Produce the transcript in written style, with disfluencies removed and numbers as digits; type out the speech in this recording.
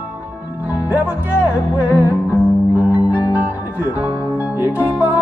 You never get wet if you keep on.